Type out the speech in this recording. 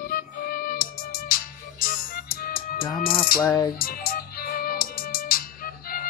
Got my flag.